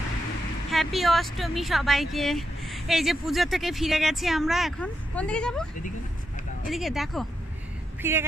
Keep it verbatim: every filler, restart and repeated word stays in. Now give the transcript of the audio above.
Happy Ashtami সবাইকে। এই যে পুজো থেকে ফিরে গেছি আমরা, এখন কোন দিকে যাব? এদিকে দেখো ফিরে।